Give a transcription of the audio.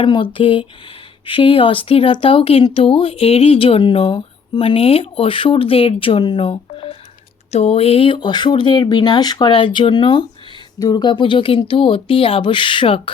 মধ্যে সেই অস্থিরতাও কিন্তু এরই জন্য, মানে অসুরদের জন্য। তো এই অসুরদের বিনাশ করার জন্য দুর্গাপুজো কিন্তু অতি আবশ্যক।